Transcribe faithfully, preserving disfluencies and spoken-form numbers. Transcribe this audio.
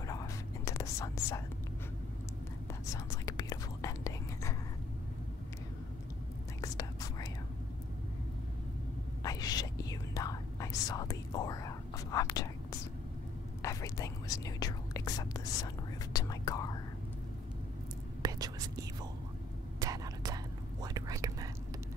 Off into the sunset. That sounds like a beautiful ending. Next up for you. I shit you not, I saw the aura of objects. Everything was neutral except the sunroof to my car. Bitch was evil. ten out of ten, would recommend.